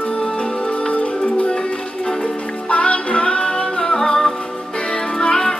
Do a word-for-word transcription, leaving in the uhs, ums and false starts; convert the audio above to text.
I love in my.